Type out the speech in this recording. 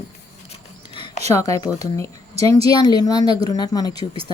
Shock అయిపోతుంది. జంగ్జియాన్ లిన్వాన్ దగ్గర ఉన్నట్టు మనకు చూపిస్తారు.